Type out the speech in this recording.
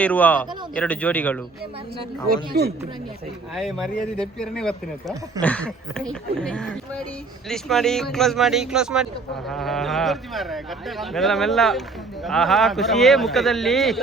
ಇರುವ ಎರಡು ಜೋಡಿಗಳು. ಮರ್ಯಾದೆ ದೆಪ್ಪಿರನೇ ಗೊತ್ತಿನ. ಲಿಸ್ಟ್ ಮಾಡಿ, ಕ್ಲೋಸ್ ಮಾಡಿ, ಕ್ಲೋಸ್ ಮಾಡಿ. ಆಹಾ. ಮೆಲ್ಲ ಮೆಲ್ಲ. ಆಹಾ, ಖುಷಿಯೇ ಮುಖದಲ್ಲಿ.